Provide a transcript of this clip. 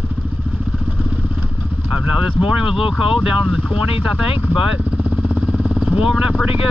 Now this morning was a little cold, down in the 20s, I think, but it's warming up pretty good.